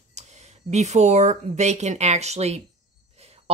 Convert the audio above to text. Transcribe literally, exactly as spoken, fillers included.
before they can actually